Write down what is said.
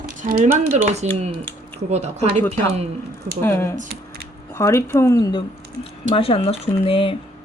잘 만들어진 그거다. 과립형 그거다. 그치? 과립형인데 맛이 안 나서 좋네.